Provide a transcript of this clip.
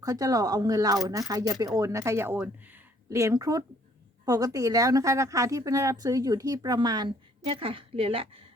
เขาจะหลอกเอาเงินเรานะคะ อย่าไปโอนนะคะ อย่าโอน เหรียญครุฑ ปกติแล้วนะคะ ราคาที่เป็นรับซื้ออยู่ที่ประมาณเนี่ยค่ะเหรียญละ